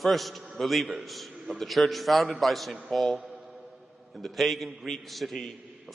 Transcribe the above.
First believers of the church founded by St. Paul in the pagan Greek city of